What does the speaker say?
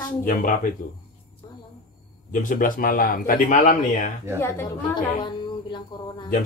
Jam berapa itu? Malam. Jam 11 malam. Tadi malam nih ya. Iya, tadi malam. Bilang corona. Jam.